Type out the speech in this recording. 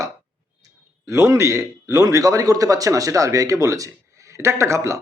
Loan দিয়ে loan recovery করতে পারছে না, সেটা আরবিআইকে বলেছে। এটা একটা ঘাপলা।